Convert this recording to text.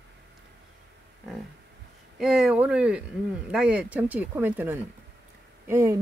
예, 오늘 나의 정치 코멘트는 예,